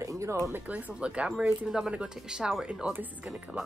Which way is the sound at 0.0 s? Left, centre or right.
Right.